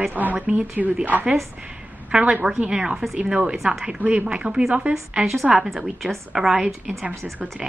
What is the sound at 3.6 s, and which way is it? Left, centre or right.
Speech, right.